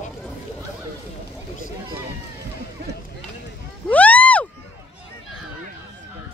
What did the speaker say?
Woo!